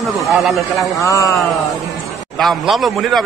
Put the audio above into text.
Lalo kalang. Dam laplo monit.